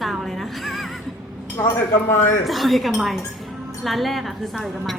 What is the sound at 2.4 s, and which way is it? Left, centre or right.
A woman's voice, centre.